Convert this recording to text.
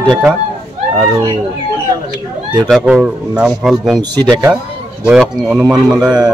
ডেকা আৰু দেউতাকৰ নাম হ'ল বংশী ডেকা। বয়স অনুমান মানে।